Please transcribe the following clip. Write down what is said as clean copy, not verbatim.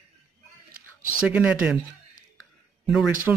Second attempt, no response.